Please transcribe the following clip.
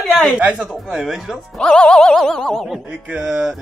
Jij? Hij staat opnemen, weet je dat? Ik